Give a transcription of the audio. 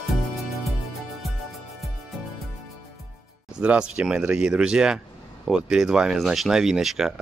Здравствуйте, мои дорогие друзья. Вот перед вами, значит, новиночка.